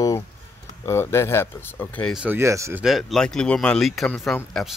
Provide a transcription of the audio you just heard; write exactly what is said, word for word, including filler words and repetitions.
Uh, that happens. Okay, so yes, is that likely where my leak coming from? Absolutely.